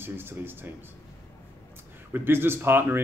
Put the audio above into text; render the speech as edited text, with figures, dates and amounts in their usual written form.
To these teams. With business partnering.